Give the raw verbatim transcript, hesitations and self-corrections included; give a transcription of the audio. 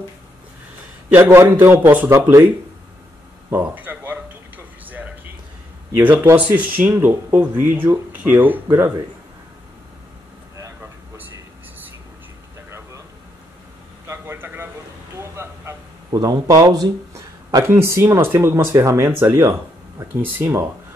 E agora então eu posso dar play. Ó. Agora tudo que eu fizer aqui. E eu já estou assistindo o vídeo que eu gravei. É, agora ficou esse, esse símbolo de que está gravando. Então agora está gravando toda a... Vou dar um pause. Aqui em cima nós temos algumas ferramentas ali, ó. Aqui em cima, ó.